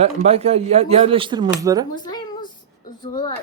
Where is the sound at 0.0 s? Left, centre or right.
Right.